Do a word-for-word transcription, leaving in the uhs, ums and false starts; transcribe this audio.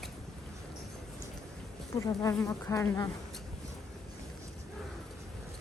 Buralar makarna.